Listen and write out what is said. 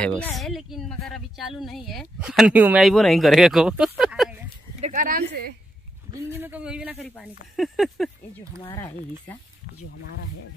है बस। है लेकिन मगर अभी चालू नहीं है। पानी में आइबो नहीं करेगा को। आएगा देखो आराम से। जिंदगी में कभी वही ना करी पानी का। ये जो हमारा है हिस्सा, ये जो हमारा है।